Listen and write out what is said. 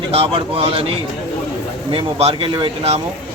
కాపాడుకోవాలని మేము బార్కెళ్ళు పెట్టినాము.